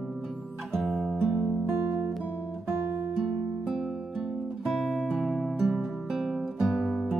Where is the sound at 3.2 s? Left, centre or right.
Centre.